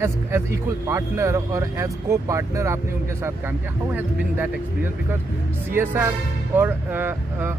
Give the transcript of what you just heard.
As equal partner और as को partner आपने उनके साथ काम किया, how has been that experience? Because CSR और